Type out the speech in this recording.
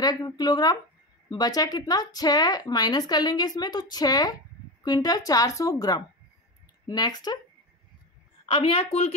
Kilogram, बचा कितना 6 minus कर लेंगे इसमें तो 6 क्विंटल 400 ग्राम। नेक्स्ट, अब यहाँ कुल।